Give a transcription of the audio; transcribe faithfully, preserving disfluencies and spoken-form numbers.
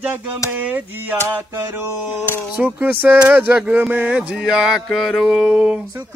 जग में जिया करो। सुख से जग में जिया करो। सुख।